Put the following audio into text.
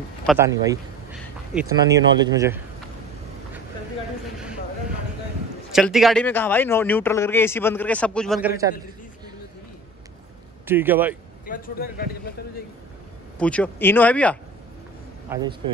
पता नहीं भाई, इतना नहीं नॉलेज मुझे। चलती गाड़ी में कहा भाई, न्यूट्रल करके, एसी बंद करके, सब कुछ बंद करके चार्ज। ठीक है भाई, पूछो। इनो है भैया? आ जाओ इस पे।